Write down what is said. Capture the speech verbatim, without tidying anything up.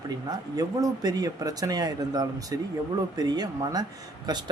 அப்படின்னா எவ்வளோ பெரிய பிரச்சனையாக இருந்தாலும் சரி, எவ்வளோ பெரிய மன கஷ்டம்.